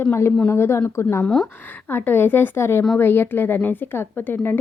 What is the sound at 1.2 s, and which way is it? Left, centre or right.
Speech, centre.